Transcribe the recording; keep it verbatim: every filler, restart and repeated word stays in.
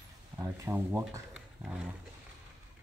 uh, can work. Uh,